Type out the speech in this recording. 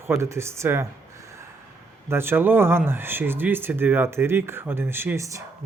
Обходитись. Це Dacia Logan 6200, 9 рік, 1.6.